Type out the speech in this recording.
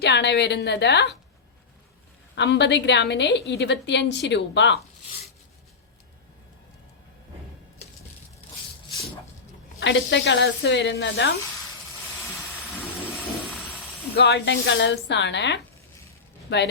ആണ് വരുന്നത്. 50 ഗ്രാമിന് 25 രൂപ. അടുത്ത കളേഴ്സ് വരുന്നത് ഗോൾഡൻ കളേഴ്സ് ആണ്.